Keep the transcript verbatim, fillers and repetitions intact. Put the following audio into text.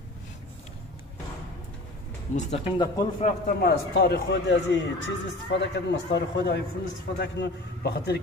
مستقیم در قلف رفتم، از تار خود از این چیز استفاده کردم، از تار خود آیفون استفاده کردم، به خاطر.